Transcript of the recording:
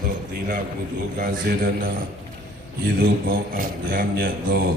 သီလကုသိုလ်ကံစေတနာ ဤသို့ပေါင်းအပ်များမြတ်သော